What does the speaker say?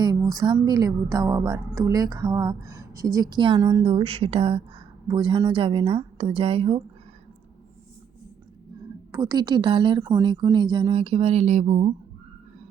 মুসাম্বি লেবু তাও আবার তুলে খাওয়া, সে যে কী আনন্দ সেটা বোঝানো যাবে না। তো যাই হোক, প্রতিটি ডালের কোণে কোণে যেন একেবারে লেবু।